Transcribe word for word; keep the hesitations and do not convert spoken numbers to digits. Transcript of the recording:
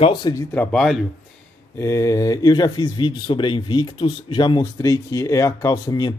Calça de trabalho, é, eu já fiz vídeo sobre a Invictus, já mostrei que é a calça minha.